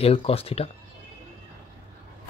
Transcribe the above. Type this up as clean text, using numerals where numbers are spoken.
L cos theta.